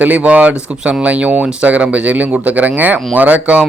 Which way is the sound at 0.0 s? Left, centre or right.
Right.